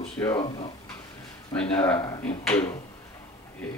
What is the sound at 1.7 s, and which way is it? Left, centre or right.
Speech, centre.